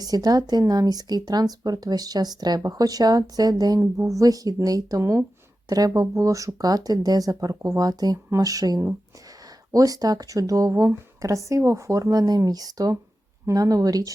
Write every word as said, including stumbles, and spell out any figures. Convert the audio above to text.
Сідати на міський транспорт весь час треба. Хоча це день був вихідний, тому треба було шукати, де запаркувати машину. Ось так чудово, красиво оформлене місто на новорічний.